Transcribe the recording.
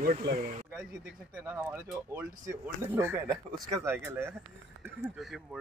लग रहे हैं। गाइस ये देख सकते हैं ना, हमारे जो ओल्ड से ओल्ड लोग हैं ना, उसका साइकिल है जो कि।